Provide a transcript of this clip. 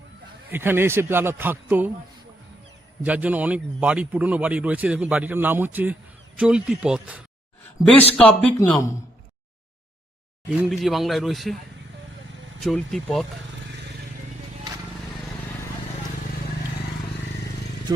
এখানে এসে তারা থাকতো, যার জন্য অনেক বাড়ি, পুরনো বাড়ি রয়েছে। দেখুন, বাড়িটার নাম হচ্ছে চলতি পথ। বেশ কাব্যিক নাম। ইংরেজি বাংলায় রয়েছে চলতি পথ।